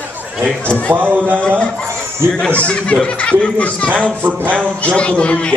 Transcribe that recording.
And to follow that up, you're going to see the biggest pound-for-pound jump of the weekend.